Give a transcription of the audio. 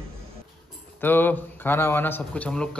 तो खाना वाना सब कुछ हम लोग।